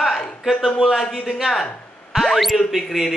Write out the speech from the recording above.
Hai, ketemu lagi dengan Aidil Fikrie di